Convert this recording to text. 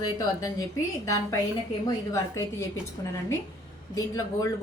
అయితే వద్దని చెప్పి దానిపైనకేమో ఇది వర్క్ అయితే చేయించుకున్నానండి. దీంట్లో గోల్డ్.